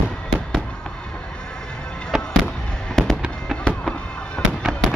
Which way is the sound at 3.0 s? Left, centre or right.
Centre.